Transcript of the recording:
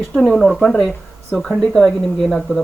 ಇಷ್ಟು ನೀವು ನೋಡ್ಕೊಂಡ್ರೆ ಸೊ ಖಂಡಿತವಾಗಿ ನಿಮ್ಗೆ ಏನಾಗ್ತದೆ.